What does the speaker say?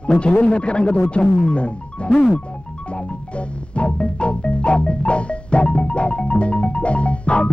మన చెల్లెలు వెతకడం కదా వచ్చాం.